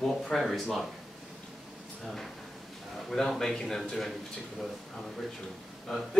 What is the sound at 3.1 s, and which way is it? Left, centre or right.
A man's voice, centre.